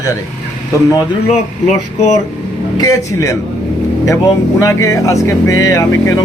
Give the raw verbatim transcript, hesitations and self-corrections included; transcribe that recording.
বাজারে। তো নজরুল হক লস্কর কে ছিলেন এবং উনাকে আজকে পেয়ে আমি কেন